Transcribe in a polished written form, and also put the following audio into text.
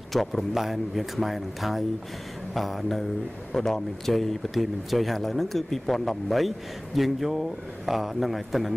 ជាប់ព្រំដែនរវាងខ្មែរនិងថៃ នៅឧត្តរមានជ័យ ប្រទេសមានជ័យ ហើយឥឡូវហ្នឹងគឺ2018 យើងយកនឹងឲ្យទិន្ន